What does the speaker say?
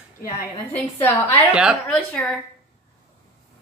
Yeah, I think so. I'm not really sure.